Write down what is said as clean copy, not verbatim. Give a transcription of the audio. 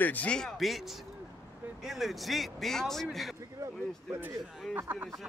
Legit, bitch. It legit, bitch. We ain't stealing shit. We ain't stealing shit.